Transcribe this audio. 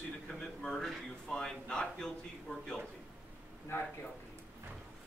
To commit murder, do you find not guilty or guilty? Not guilty.